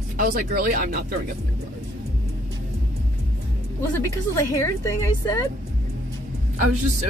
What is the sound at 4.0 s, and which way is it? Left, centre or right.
A woman's voice, centre.